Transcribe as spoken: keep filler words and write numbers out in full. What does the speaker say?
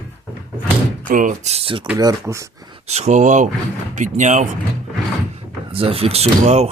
От, циркулярку сховав, підняв, зафіксував.